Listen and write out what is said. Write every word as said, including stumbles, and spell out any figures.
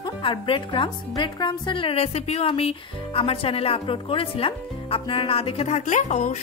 আর bread crumbs. Bread ক্রামসের রেসিপিও আমি আমার চ্যানেলে আপলোড করেছিলাম, আপনারা না দেখে থাকলে অবশ্যই।